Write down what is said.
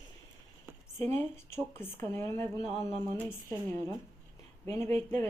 Seni çok kıskanıyorum ve bunu anlamanı istemiyorum. Beni bekle ve